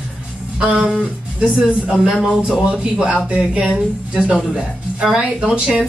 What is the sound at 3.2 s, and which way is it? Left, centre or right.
A woman's voice, right.